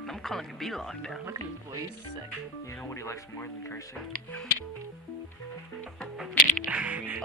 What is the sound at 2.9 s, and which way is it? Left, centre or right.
Speech, left.